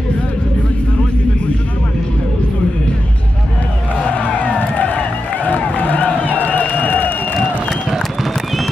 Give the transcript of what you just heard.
Забивать второй, ты такой, все нормально.